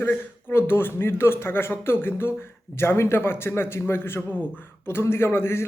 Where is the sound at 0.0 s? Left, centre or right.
Left.